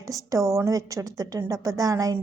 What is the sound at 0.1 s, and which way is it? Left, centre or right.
Speech, right.